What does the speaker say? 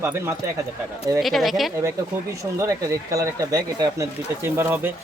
পাবেন মাত্র 1000 টাকা। এই ব্যাগটা দেখেন, এই ব্যাগটা খুবই সুন্দর একটা রেড কালার একটা ব্যাগ। এটা আপনার দুইটা চেম্বার হবে।